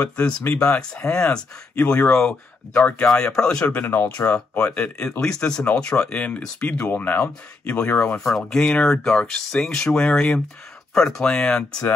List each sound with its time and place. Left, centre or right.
0.0 s speech: centre
3.8 s speech: left
4.2 s speech: centre
6.9 s speech: left
8.2 s speech: centre